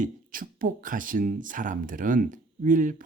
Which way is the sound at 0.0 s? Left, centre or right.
Right.